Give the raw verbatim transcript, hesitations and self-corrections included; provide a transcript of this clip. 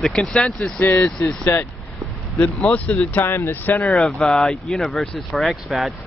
The consensus is, is that the, most of the time the center of uh, universes for expats.